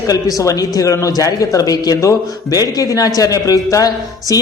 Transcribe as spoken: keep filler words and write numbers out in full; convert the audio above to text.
ಕಲ್ಪಿಸುವ ನೀತಿಗಳನ್ನು ಜಾರಿಗೆ ತರಬೇಕೆಂದು ಬೇಡಿಕೆ ದಿನಾಚರಣೆ ಪ್ರಯುಕ್ತ.